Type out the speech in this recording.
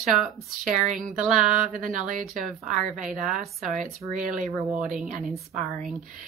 Shops, sharing the love and the knowledge of Ayurveda. So it's really rewarding and inspiring.